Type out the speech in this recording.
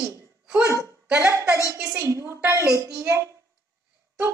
खुद गलत तरीके से यू टर्न लेती है तो।